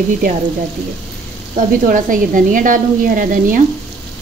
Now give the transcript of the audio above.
भी तैयार हो जाती है। तो अभी थोड़ा सा ये धनिया डालूँगी, हरा धनिया।